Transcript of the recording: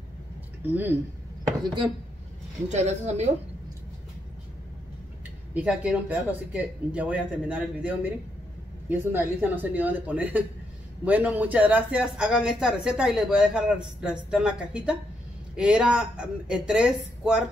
Así que muchas gracias, amigos. Mi hija quiere un pedazo, así que ya voy a terminar el video, miren. Y es una delicia, no sé ni dónde poner. Bueno, muchas gracias. Hagan esta receta y les voy a dejar la receta en la cajita. Era 3/4.